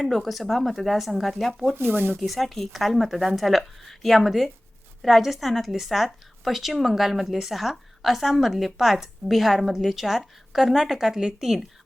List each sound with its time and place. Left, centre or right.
0.0 s a woman's voice: centre
1.7 s speech: right
2.2 s a woman's voice: centre